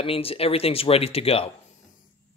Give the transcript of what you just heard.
That means everything's ready to go.